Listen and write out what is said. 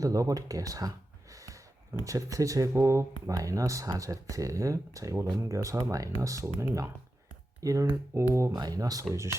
더 넣어버릴게요. 4. 그럼 z제곱 마이너스 4z. 자, 이거 넘겨서 마이너스 5는 0. 1, 5 마이너스 5 해주시면.